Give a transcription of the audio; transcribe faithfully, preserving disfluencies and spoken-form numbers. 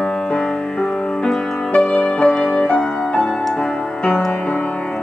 (no speech)